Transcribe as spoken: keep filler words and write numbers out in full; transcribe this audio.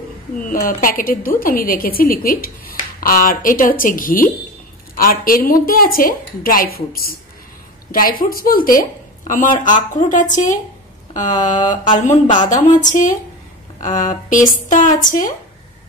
প্যাকেটের দুধ আমি রেখেছি লিকুইড। আর এটা হচ্ছে ঘি। আর এর মধ্যে আছে dry fruits. Dry fruits বলতে আমার আখরোট আছে, আলমন্ড বাদাম আছে, পেস্তা আছে।